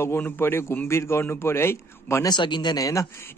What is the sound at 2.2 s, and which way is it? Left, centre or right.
Speech, left.